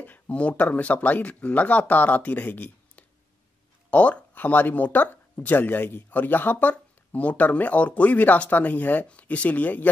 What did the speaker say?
Motor में supply लगातार आती रहेगी और हमारी मोटर जल जाएगी। और यहाँ पर मोटर में और कोई भी रास्ता नहीं है, इसीलिए।